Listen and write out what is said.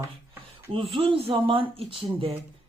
Uzun zaman içinde.